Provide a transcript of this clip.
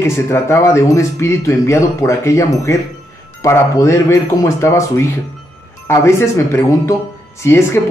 Que se trataba de un espíritu enviado por aquella mujer para poder ver cómo estaba su hija. A veces me pregunto si es que